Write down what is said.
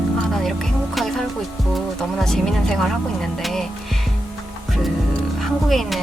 아, 난 이렇게 행복하게 살고 있고 너무나 재밌는 생활을 하고 있는데 그 한국에 있는